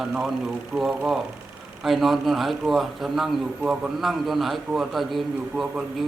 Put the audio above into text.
นอนอยู่กลัวก็ให้นอนจนหายกลัวถ้านั่งอยู่กลัวก็นั่งจนหายกลัวถ้ายืนอยู่กลัวก็ยืน